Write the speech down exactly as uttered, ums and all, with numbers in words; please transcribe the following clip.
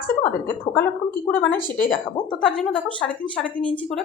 আজকে তোমাদেরকে থোকা লটকন কী করে বানাই সেটাই দেখাবো। তো তার জন্য দেখো সাড়ে তিন সাড়ে তিন ইঞ্চি করে।